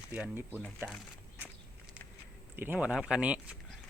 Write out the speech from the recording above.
เตือนญี่ปุ่นต่างๆ ติดให้หมดนะครับคันนี้